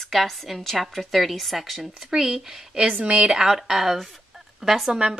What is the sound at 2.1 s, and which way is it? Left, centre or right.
Speech, centre.